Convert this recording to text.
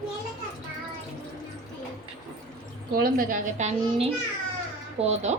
குழம்புக்காக தண்ணி போதும்.